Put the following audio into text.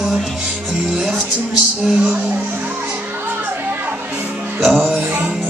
Up and left himself lying.